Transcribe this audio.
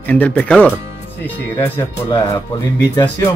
En Del Pescador. Sí, gracias por la invitación.